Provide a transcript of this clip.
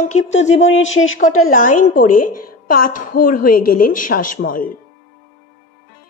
সংক্ষিপ্ত জীবনের শেষ কটা লাইন পড়ে পাথর হয়ে গেলেন শাসমল।